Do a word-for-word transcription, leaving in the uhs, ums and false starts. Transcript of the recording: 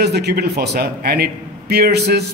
The cubital fossa and it pierces.